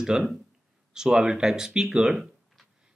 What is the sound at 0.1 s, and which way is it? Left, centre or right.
Speech, centre.